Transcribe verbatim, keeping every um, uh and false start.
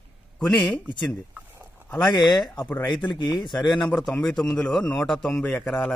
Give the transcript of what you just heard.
కొని ఇచ్చింది. అలాగే అప్పుడు రైతులకి సర్వే నెంబర్ తొంభై తొమ్మిదిలో నూట తొంభై ఎకరాల.